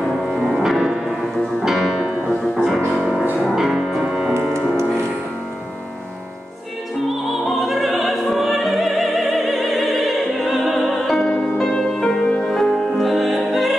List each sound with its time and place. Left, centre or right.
0.1 s music: centre
7.4 s music: centre
11.1 s music: centre